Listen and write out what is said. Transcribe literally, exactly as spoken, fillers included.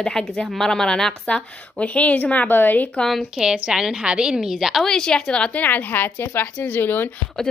حقته مرة مرة ناقصة. والحين يا جماعة بوريكم كيف تفعلون هذه الميزة. أول شيء راح تضغطون على الهاتف، راح تنزلون.